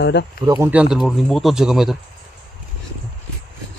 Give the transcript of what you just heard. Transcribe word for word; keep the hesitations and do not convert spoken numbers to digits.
Pero akong tiyan tol, murag butod siya gamay tol.